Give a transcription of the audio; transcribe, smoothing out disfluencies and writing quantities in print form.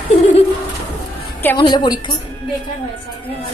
কেমন হলো পরীক্ষা? বেকার হয়েছে।